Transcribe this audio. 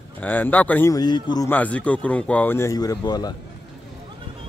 Ee, ndị akwara ihe nwere ikwuru Maazị Ike Okoronkwo, onye hiwere bọọlụ a.